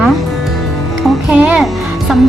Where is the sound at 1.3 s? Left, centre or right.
Right.